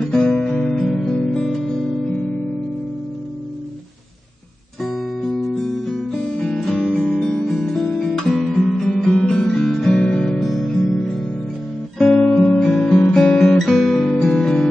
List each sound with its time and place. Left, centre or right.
0.1 s music: centre
5.2 s music: centre
6.8 s guitar: centre
8.9 s music: centre
10.4 s music: centre
12.4 s guitar: centre